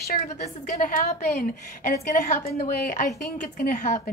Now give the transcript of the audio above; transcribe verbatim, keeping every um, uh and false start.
Sure that this is gonna happen, and it's gonna happen the way I think it's gonna happen.